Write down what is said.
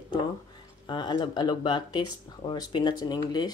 Ito, alog-batis or spinach in English.